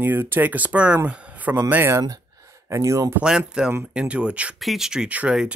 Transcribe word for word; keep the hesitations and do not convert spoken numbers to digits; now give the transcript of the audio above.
You take a sperm from a man and you implant them into a tr- petri tray.